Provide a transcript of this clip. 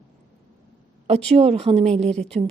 Açıyor hanım elleri tüm.